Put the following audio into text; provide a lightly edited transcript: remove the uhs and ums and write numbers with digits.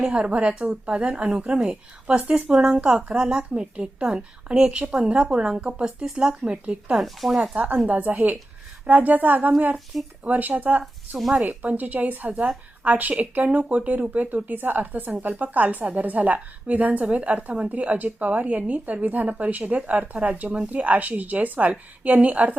आणि हरभऱ्याचं उत्पादन अनुक्रमे 35.11 लाख मेट्रिक टन आणि 115.35 लाख मेट्रिक टन होण्याचा अंदाज आहे. राज्याचा आगामी आर्थिक वर्षाचा सुमारे 45,891 कोटी रुपये तोटीचा अर्थसंकल्प काल सादर झाला. विधानसभेत अर्थमंत्री अजित पवार यांनी तर विधानपरिषदेत अर्थ राज्यमंत्री आशिष जयस्वाल यांनी अर्थ.